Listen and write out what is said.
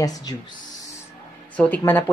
Juice. So, tikman na po.